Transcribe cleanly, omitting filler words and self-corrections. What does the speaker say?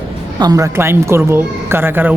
আমরা ক্লাইম্ব করব, কারা কারা।